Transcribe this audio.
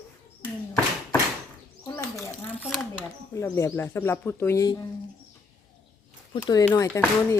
นี่คนละแบบงามคนละแบบ คนละแบบล่ะสำหรับผู้ตัวใหญ่ อืม ผู้ตัวน้อยๆจังเฮานี่